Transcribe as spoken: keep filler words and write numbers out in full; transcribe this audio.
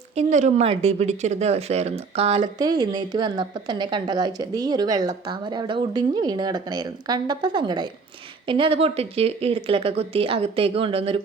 ഇന്നൊരു മടി പിടിച്ചൊരു ദിവസമായിരുന്നു. കാലത്തെ എഴുന്നേറ്റ് വന്നപ്പോൾ തന്നെ കണ്ട കാഴ്ച, ഈ ഒരു വെള്ളത്താമര അവിടെ ഒടിഞ്ഞ് വീണ് കിടക്കണായിരുന്നു. കണ്ടപ്പോൾ സങ്കടമായി. പിന്നെ അത് പൊട്ടിച്ച് ഇടുക്കിലൊക്കെ കുത്തി അകത്തേക്ക് കൊണ്ടുവന്നൊരു.